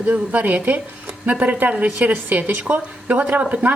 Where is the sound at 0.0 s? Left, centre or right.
Right.